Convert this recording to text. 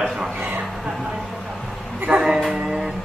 いしましょう。じゃあねー。